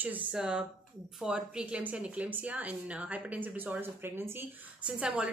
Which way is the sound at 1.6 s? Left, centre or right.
Right.